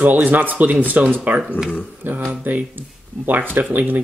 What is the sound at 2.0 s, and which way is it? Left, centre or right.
Speech, right.